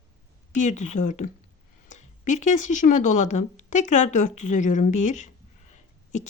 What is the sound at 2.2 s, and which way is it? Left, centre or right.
Speech, centre.